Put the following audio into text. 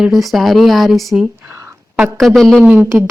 ಎರಡು ಸ್ಯಾರಿ ಆರಿಸಿ ಪಕ್ಕದಲ್ಲಿ ನಿಂತಿದ್ದ.